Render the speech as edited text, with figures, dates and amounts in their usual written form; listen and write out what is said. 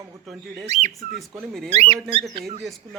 ఒక 20 days chicks తీసుకొని మీరు ఏ బర్డ్ని అయితే టేమ్ చేసుకుందాం.